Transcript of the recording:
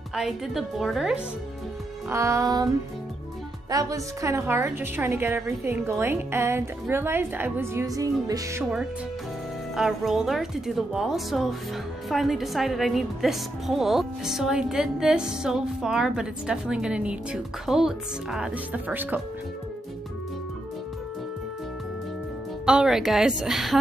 I did the borders. That was kind of hard, just trying to get everything going, and realized I was using the short roller to do the wall, so finally decided I need this pole. So I did this so far, but it's definitely gonna need two coats. This is the first coat. All right guys,